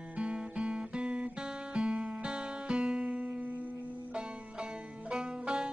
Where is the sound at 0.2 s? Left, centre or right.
Right.